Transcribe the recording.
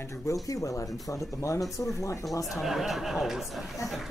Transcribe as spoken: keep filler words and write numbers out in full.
Andrew Wilkie, well out in front at the moment, sort of like the last time we went to the polls.